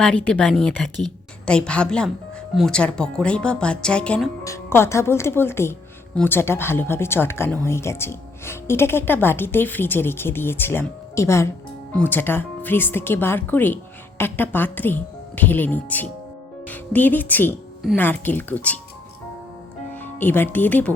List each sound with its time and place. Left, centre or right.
0.0 s speech: centre
20.0 s speech: centre